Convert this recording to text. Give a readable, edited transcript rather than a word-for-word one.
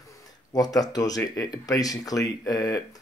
What that does, it basically